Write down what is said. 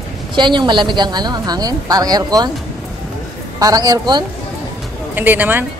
Siya yung malamig ang ano, ang hangin? Parang aircon? Parang aircon? Hindi naman.